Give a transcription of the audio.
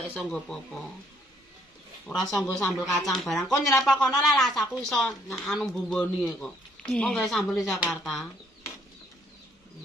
Iso nggo apa-apa. Ora iso nggo sambel kacang barang. Kok nyerapa kono lah aku iso anu bumboni kok. Kok gawe sambel di Jakarta.